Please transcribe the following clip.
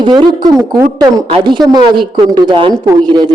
வெறுக்கும் கூட்டம் அதிகமாகிக் கொண்டுதான் போகிறது.